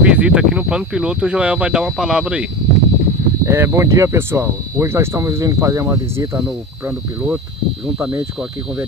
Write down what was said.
Visita aqui no plano piloto, o Joel vai dar uma palavra aí. Bom dia, pessoal. Hoje nós estamos vindo fazer uma visita no plano piloto, juntamente aqui com o